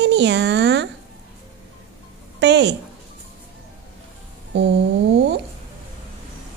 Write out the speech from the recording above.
Ini ya. P U.